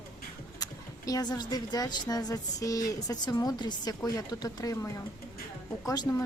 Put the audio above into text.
Я завжди вдячна за цю мудрість, яку я тут отримую. У кожному.